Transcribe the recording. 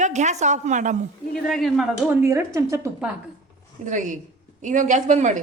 Gas off ಮಾಡಮ್ಮು. ಈಗ ಇದ್ರಾಗ ಏನು ಮಾಡೋದು, ಒಂದು 2 ಚಮಚ ತುಪ್ಪ ಹಾಕೋದು. ಇದ್ರಾಗ ಈಗ ನಾವು ಗ್ಯಾಸ್ ಬಂದ್ ಮಾಡಿ.